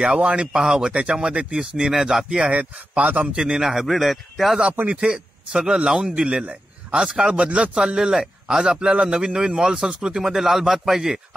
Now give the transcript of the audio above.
यावं आणि पाहावं. त्याच्यामध्ये 30 निरनिराळ्या जाती आहेत, 5 आमचे निरनिराळे हायब्रिड आहेत, ते आज आपण इथे सगळं लावून दिलेलं आहे. आज काळ बदलत चाललेला आहे. आज आपल्याला नवीन नवीन मॉल संस्कृतीमध्ये लाल भात पाहिजे.